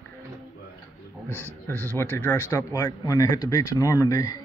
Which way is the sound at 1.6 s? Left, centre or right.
Centre.